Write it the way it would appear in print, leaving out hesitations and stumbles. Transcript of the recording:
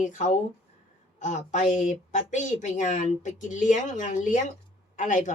เขา ไปปาร์ตี้ไปงานไปกินเลี้ยงงานเลี้ยงอะไร